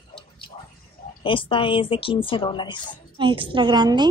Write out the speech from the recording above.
Esta es de 15 dólares. Extra grande.